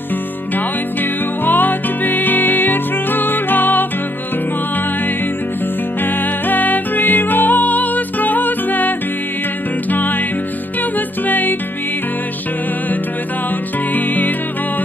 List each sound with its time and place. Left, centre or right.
1.4 s music: left
6.0 s music: left
11.2 s music: left
13.9 s music: left